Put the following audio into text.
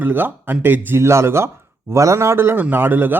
అంటే జిల్లాలుగా, వలనాడులను నాడులుగా.